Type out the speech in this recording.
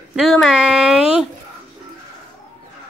ดื้อไหม